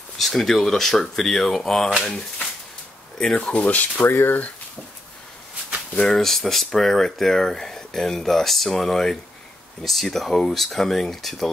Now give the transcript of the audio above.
Just going to do a little short video on intercooler sprayer. There's the sprayer right there and the solenoid, and you see the hose coming to the